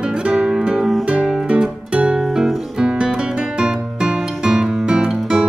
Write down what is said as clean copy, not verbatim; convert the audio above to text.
(no speech)